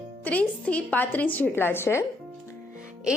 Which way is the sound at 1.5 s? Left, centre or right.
Left.